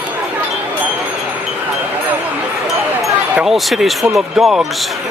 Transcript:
The whole city is full of dogs.